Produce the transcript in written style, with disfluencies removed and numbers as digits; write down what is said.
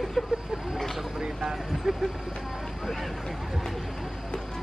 Sempritan.